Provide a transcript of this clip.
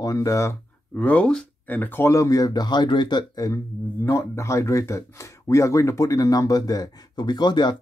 On the rows and the column, we have the hydrated and not hydrated. We are going to put in a number there. So because there are